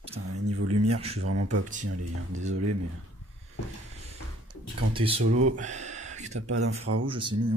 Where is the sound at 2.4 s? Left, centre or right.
Right.